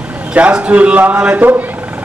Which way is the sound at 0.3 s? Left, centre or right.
Right.